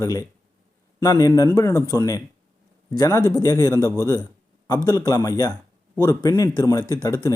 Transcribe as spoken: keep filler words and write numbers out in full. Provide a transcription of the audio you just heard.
நான் என் நண்பனிடம் சொன்னேன், ஜனாதிபதியாக இருந்தபோது அப்துல் கலாம் ஐயா ஒரு பெண்ணின் திருமணத்தை தடுத்து.